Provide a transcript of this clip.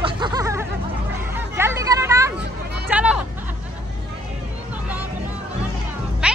जल्दी करो डांस, चलो।